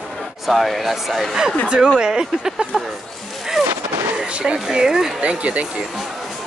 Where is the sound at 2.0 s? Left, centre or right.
Centre.